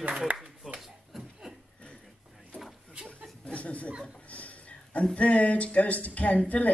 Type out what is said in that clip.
And third goes to Ken Phillips.